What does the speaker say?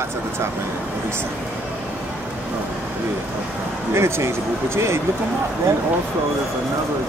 At the top end. What he said. No, yeah, okay. Yeah. Interchangeable, but yeah, look them up, bro. And also, there's another.